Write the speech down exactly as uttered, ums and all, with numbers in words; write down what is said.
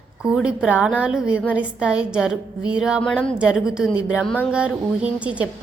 కూడి ప్రాణాలు విరమిస్తాయి. విరమణం జరుగుతుంది. బ్రహ్మంగారు ఊహించి చెప్పారు.